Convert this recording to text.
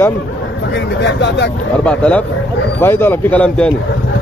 كام؟ فاكر النتايه بتاعتك؟ 4000. فايده ولا في كلام تاني؟